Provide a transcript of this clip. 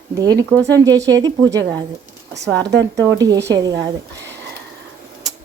దేనికోసం చేసేది పూజ కాదు, స్వార్థంతో చేసేది కాదు.